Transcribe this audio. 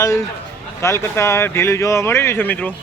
કાલ કરતાં ઢીલું જોવા મળી રહ્યું છે મિત્રો.